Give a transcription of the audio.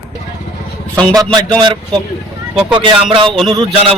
সংবাদ মাধ্যমের পক্ষকে আমরা অনুরোধ জানাবো।